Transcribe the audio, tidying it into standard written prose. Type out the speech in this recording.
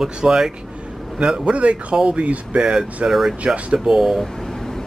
Looks like. Now, what do they call these beds that are adjustable?